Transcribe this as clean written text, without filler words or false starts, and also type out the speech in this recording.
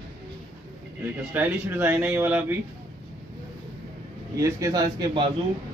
देखिए stylish design है ये वाला भी। ये इसके साथ इसके बाजू।